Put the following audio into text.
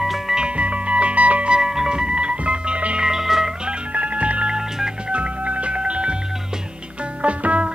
(no speech)